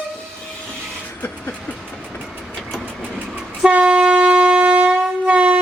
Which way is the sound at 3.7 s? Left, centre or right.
Centre.